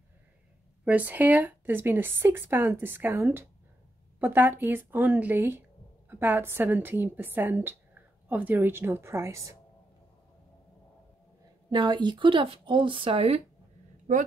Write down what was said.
Whereas here there's been a £6 discount, but that is only about 17% of the original price. Now you could have also worked